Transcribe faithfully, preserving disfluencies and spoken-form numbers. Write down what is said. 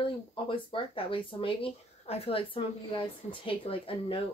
Really always work that way. So maybe I feel like some of you guys can take like a note.